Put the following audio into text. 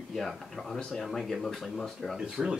Yeah, honestly, I might get mostly mustard on this. It's really